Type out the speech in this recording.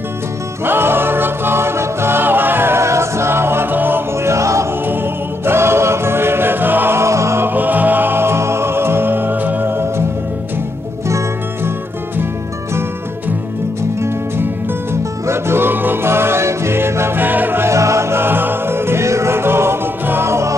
Koro ko na tawa e Yasawa nomu yavu, tawa guilecava. Ra tubu mai kina me ra yaga ira nomu kawa.